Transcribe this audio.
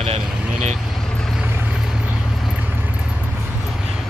That in a minute.